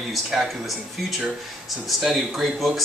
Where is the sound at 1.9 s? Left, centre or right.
Centre.